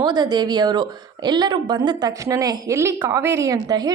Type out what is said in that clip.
ದೇವಿಯವರು ಎಲ್ಲರೂ ಬಂದ ತಕ್ಷಣವೇ ಎಲ್ಲಿ ಕಾವೇರಿ ಅಂತ ಹೇಳಿ.